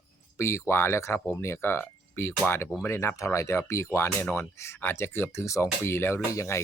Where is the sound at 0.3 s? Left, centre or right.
Left.